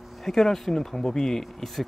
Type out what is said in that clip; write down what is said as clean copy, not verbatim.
해결할 수 있는 방법이 있을까요?